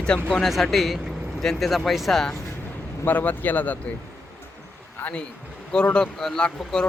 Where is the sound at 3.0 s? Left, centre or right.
Left.